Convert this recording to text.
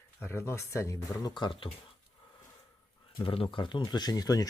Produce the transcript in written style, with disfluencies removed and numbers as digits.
Renault Scenic, дверну карту. Дверну карту. Ну, тут ще ніхто нічого.